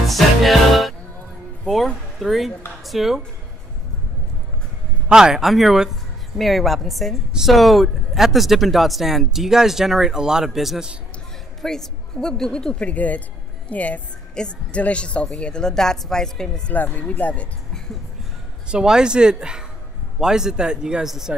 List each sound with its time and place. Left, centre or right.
0.1 s music: centre
1.6 s speech: centre
5.0 s a man's voice: centre
16.7 s a woman's voice: left
18.7 s a man's voice: centre